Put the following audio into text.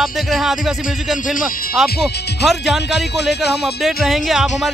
आप देख रहे हैं आदिवासी music and film. आपको हर जानकारी को लेकर हम अपडेट रहेंगे। आप हमारे।